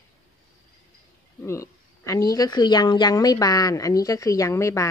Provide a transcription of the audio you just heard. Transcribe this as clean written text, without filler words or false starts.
นี่อันนี้ก็คือยังไม่บาน อันนี้ก็คือยังไม่บาน